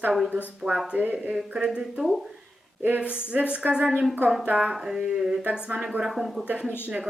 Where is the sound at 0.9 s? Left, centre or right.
Right.